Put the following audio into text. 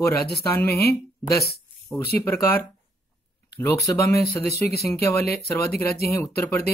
और राजस्थान में है 10। और उसी प्रकार लोकसभा में सदस्यों की संख्या वाले सर्वाधिक राज्य हैं उत्तर प्रदेश।